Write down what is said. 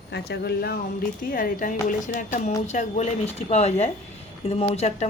কাঁচাগোল্লা, অমৃতি। আর এটা আমি বলেছিলাম একটা মৌচাক বলে মিষ্টি পাওয়া যায়, কিন্তু মৌচাকটা।